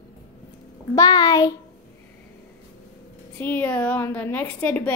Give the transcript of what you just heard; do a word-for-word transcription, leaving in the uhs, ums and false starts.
Bye. See you on the next adventure.